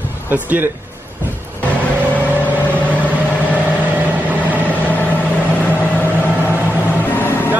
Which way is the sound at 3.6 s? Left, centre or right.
Right.